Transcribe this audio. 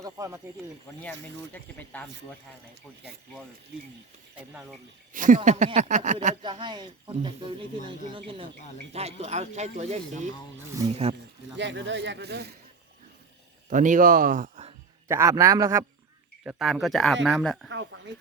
ก็ค่อยมาเทที่อื่น วันเนี้ยไม่รู้จะไปตามตัวทางไหน คนแจกตัวแบบวิ่งเต็มหน้ารถเลย มันต้องทำเงี้ยก็คือเดี๋ยวจะให้คนแจกตัวนี่ที่หนึ่งที่นู้นที่หนึ่งใช้ตัวเอาใช้ตัวแยกสี นี่ครับ แยกเด้อแยกเด้อ ตอนนี้ก็จะอาบน้ำแล้วครับเจะตาลก็จะอาบน้ำแล้ว เข้าฝั่งนี้